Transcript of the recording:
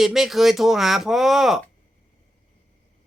ไม่เคยโทรหาพ่อ